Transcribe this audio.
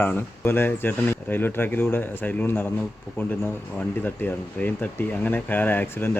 ആണ്. അതുപോലെ ചേട്ടൻ റെയിൽവേ ട്രാക്കിലൂടെ സൈഡിലൂടെ നടന്നു പോയിക്കൊണ്ടിരുന്ന വണ്ടി തട്ടിയാണ്, ട്രെയിൻ തട്ടി, അങ്ങനെ കാർ ആക്സിഡന്റ്.